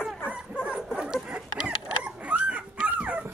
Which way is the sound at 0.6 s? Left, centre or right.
Right.